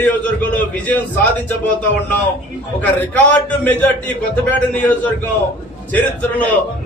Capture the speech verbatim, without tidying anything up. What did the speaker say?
నియోజకవర్గంలో విజయం సాధించబోతా ఉన్నాం. ఒక రికార్డు మెజార్టీ కొత్తపేట నియోజకవర్గం చరిత్రలో.